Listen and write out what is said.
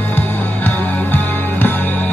(no speech)